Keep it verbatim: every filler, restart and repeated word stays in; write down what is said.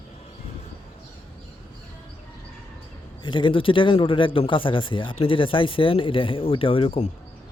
এটা কিন্তু চিটাগাং রোডের একদম কাছাকাছি। আপনি যেটা চাইছেন এটা ওইটা ওইরকম।